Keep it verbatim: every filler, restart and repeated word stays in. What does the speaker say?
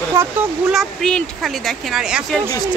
কতগুলা প্রিন্ট খালি দেখেন, আর এত।